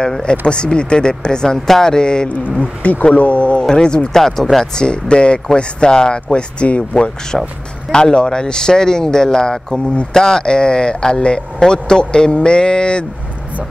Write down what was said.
È possibile di presentare un piccolo risultato grazie di questi workshop. Allora, il sharing della comunità è alle 8:30.